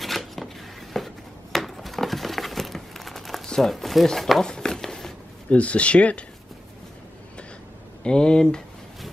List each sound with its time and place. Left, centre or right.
0.0 s a sound: centre
5.5 s speech: centre
8.0 s speech: centre